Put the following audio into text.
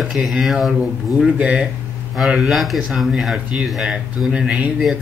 रखे हैं और वो भूल गए, और अल्लाह के सामने हर चीज़ है। तूने नहीं देखा।